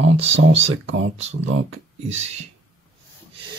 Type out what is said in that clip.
150, donc ici.